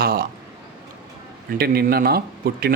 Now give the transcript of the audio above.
అంటే నిన్న నా పుట్టిన.